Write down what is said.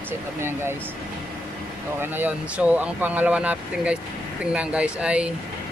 Set up na yan guys. Okay na yon. So ang pangalawa natin guys, tingnan guys ay